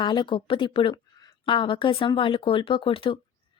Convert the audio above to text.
చాలా గొప్పది ఇప్పుడు. ఆ అవకాశం వాళ్ళు కోల్పోకూడదు.